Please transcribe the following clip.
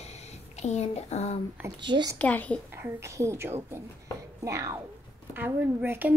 And I just got her cage open. Now, I would recommend.